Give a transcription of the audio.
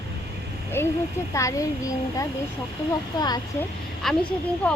এই হচ্ছে তারের রিংটা, বেশ শক্তপোক্ত আছে। আমি সেদিনকে।